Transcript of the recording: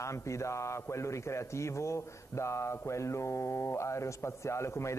Campi, da quello ricreativo, da quello aerospaziale, come hai